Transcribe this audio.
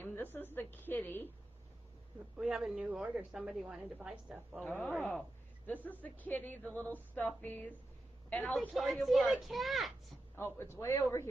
This is the kitty. We have a new order. Somebody wanted to buy stuff while we were. Oh, this is the kitty, the little stuffies. And I'll tell you what. See the cat. Oh, it's way over here.